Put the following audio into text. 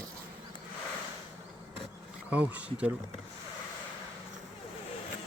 아우, 진짜로.